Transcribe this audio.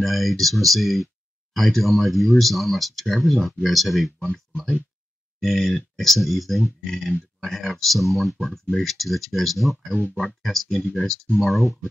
I just want to say hi to all my viewers and all my subscribers. I hope you guys have a wonderful night and excellent evening. And I have some more important information to let you guys know. I will broadcast again to you guys tomorrow.